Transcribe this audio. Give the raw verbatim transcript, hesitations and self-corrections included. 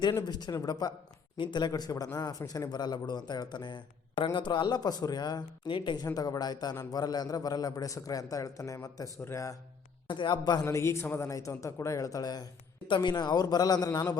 ಇದೇನು ಬೆಸ್ಟೇನು ಬಿಡಪ್ಪ, ನೀನು ತಲೆ ಕೆಡಿಸ್ಕೊಬೇಡ, ನಾ ಫಂಕ್ಷನಿಗೆ ಬರಲ್ಲ ಬಿಡು ಅಂತ ಹೇಳ್ತಾನೆ. ರಂಗತ್ರ ಅಲ್ಲಪ್ಪ ಸೂರ್ಯ, ನೀನು ಟೆನ್ಷನ್ ತಗೋಬೇಡ ಆಯ್ತಾ, ನಾನು ಬರಲ್ಲ ಅಂದ್ರೆ ಬರಲ್ಲ ಬಿಡೆ ಸುಕ್ರೆ ಅಂತ ಹೇಳ್ತಾನೆ. ಮತ್ತೆ ಸೂರ್ಯ ಮತ್ತೆ ಹಬ್ಬ ನನಗೆ ಈಗ ಸಮಾಧಾನ ಆಯಿತು ಅಂತ ಕೂಡ ಹೇಳ್ತಾಳೆ. ಇತ್ತ ಮೀನಾ ಅವ್ರು ಬರಲ್ಲ ಅಂದ್ರೆ ನಾನು.